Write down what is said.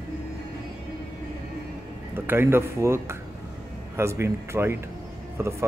The kind of work has been tried for the first.